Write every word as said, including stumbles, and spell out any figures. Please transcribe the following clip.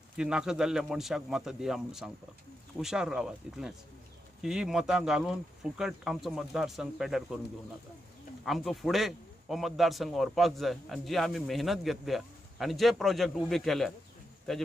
की नाका जाल्ल्या मनशाक मतां दिया म्हूण सांगपाक. हुशार रावात इतलेंच की ही मतां घालून फुकट आमचो मतदारसंघ पेड्यार करून घेवं नाका. आमकां फुडें हो मतदारसंघ व्हरपाक जाय आनी जी आमी मेहनत घेतल्या आनी जे प्रोजेक्ट उबे केल्यात. तेजे.